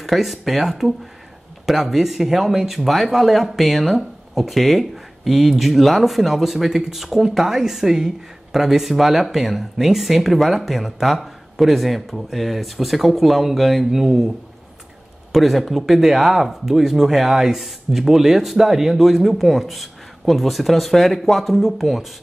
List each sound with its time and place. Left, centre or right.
0.0 s speech: centre
15.3 s speech: centre